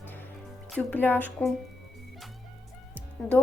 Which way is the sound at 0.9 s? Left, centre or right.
Left.